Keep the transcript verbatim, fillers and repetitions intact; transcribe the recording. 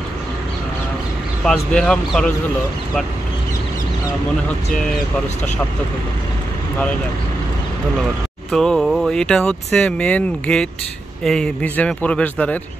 পাঁচ দেড়হাম খরচ হলো, বাট মনে হচ্ছে খরচটা সার্থক হলো, ভালোই লাগলো। ধন্যবাদ। তো এটা হচ্ছে মেন গেট এই মিউজিয়ামে প্রবেশদ্বারের।